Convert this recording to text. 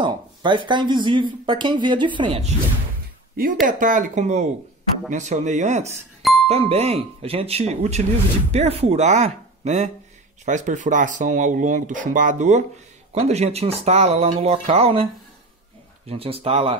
Vai ficar invisível para quem vê de frente. E o detalhe, como eu mencionei antes, também a gente utiliza de perfurar, né? A gente faz perfuração ao longo do chumbador. Quando a gente instala lá no local, né? A gente instala